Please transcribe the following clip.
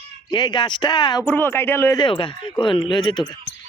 এই গাছটা অপূর্ব কাইটা লয়ে যায় ওকা, কোন লয়ে যেত।